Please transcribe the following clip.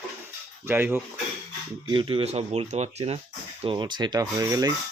যাই হোক, ইউটিউবে সব বলতে পারছি না, তো সেটা হয়ে গেলেই।